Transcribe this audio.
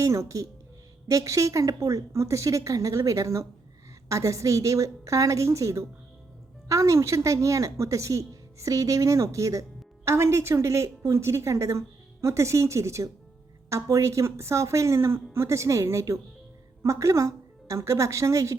നോക്കി. ദക്ഷയെ കണ്ടപ്പോൾ മുത്തശ്ശിയുടെ കണ്ണുകൾ വിടർന്നു. അത് ശ്രീദേവ് കാണുകയും ചെയ്തു. ആ നിമിഷം തന്നെയാണ് മുത്തശ്ശി ശ്രീദേവിനെ നോക്കിയത്. അവന്റെ ചുണ്ടിലെ പുഞ്ചിരി കണ്ടതും മുത്തശ്ശിയും ചിരിച്ചു. അപ്പോഴേക്കും സോഫയിൽ നിന്നും മുത്തശ്ശൻ എഴുന്നേറ്റു. മക്കളുമാ, നമുക്ക് ഭക്ഷണം കഴിച്ചിട്ട്.